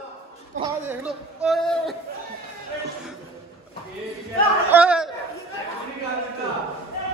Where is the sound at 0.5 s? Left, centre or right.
Right.